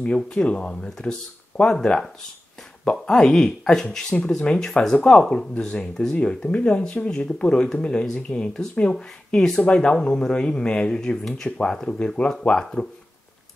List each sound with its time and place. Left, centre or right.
0.0 s speech: left